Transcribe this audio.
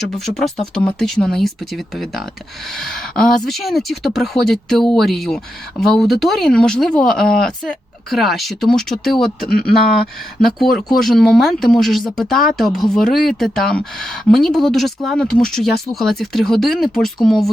Щоб вже просто автоматично на іспиті відповідати. Звичайно, ті, хто проходять теорію в аудиторії, можливо, це краще, тому що ти от на кожен момент ти можеш запитати, обговорити там. Мені було дуже складно, тому що я слухала цих 3 години польську мову.